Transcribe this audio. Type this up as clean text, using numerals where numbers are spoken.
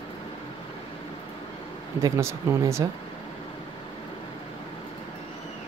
देख्न सक्नुहुनेछ।